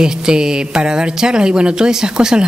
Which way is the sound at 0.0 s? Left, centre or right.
Centre.